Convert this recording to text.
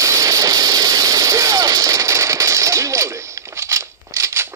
Reloading.